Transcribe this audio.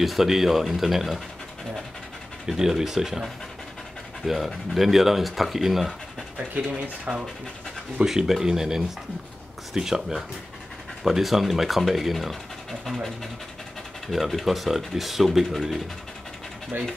You study your internet, Yeah. You did your research, Yeah. Yeah. Then the other one is tuck it in. Tuck it in means how? Push it back in and then stitch up, yeah. But this one, it might come back again. I come back again. Yeah, because it's so big already. But if